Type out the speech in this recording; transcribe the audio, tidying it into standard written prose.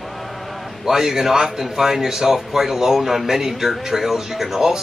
While you can often find yourself quite alone on many dirt trails, you can also